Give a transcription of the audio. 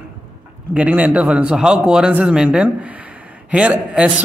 Getting the interference. So how coherence is maintained? Here S.